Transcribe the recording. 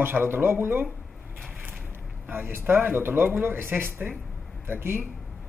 Vamos al otro lóbulo. Ahí está, el otro lóbulo es este de aquí.